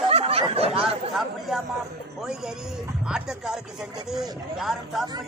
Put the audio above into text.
யாரும் சாப்பிடலையாமா? கோழிக்கறி ஆட்டுக்காருக்கு செஞ்சது யாரும் சாப்பிடல.